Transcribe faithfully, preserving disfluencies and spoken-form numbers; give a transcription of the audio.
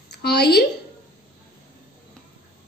Oil.